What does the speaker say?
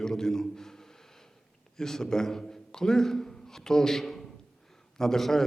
Родину і себе. Коли хто ж надихає.